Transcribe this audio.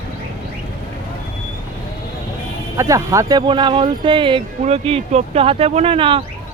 আচ্ছা, হাতে বোনা বলতে পুরো কি টোপটা হাতে বোনা না?